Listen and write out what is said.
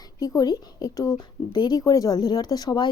কী করি, একটু দেরি করে জল ধরি, অর্থাৎ সবাই।